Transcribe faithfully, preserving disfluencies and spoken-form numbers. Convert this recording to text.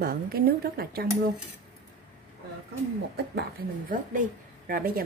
Bợn, cái nước rất là trong luôn. À, có một ít bọt thì mình vớt đi. Rồi bây giờ.